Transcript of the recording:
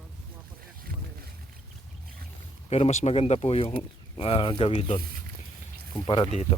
Pero mas maganda po yung gawi doon kumpara dito.